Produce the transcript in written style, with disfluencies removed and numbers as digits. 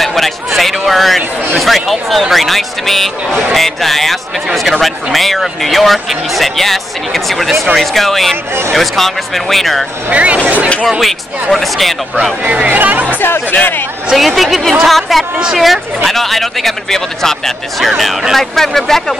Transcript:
What I should say to her, and he was very helpful and very nice to me. And I asked him if he was going to run for mayor of New York, and he said yes, and you can see where this story's going. It was Congressman Weiner, 4 weeks before the scandal broke. So, Janet, so you think you can top that this year? I don't think I'm going to be able to top that this year, no. And my friend Rebecca